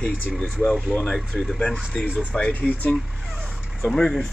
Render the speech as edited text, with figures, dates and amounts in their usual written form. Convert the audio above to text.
Heating as well, blown out through the vents, diesel fired heating. So moving